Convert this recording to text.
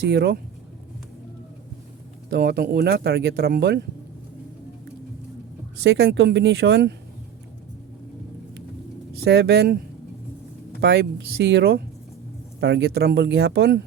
0. Ito ang atong una, target rumble. Second combination, 7 5 0, target rumble gihapon.